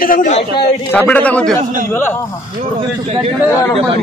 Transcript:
ଚାବିଟା ତାକୁ ଦିଅ।